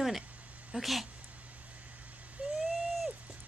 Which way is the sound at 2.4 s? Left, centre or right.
Right.